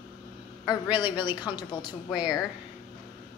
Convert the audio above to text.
Are really, really comfortable to wear.